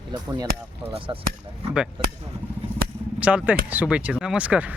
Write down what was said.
तिला पुण्याला, अकोला, सासवडला. बर, चालतंय, शुभेच्छा. नमस्कार.